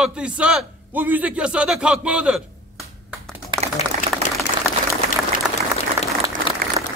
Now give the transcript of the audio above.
Kalktıysa bu müzik yasağı da kalkmalıdır.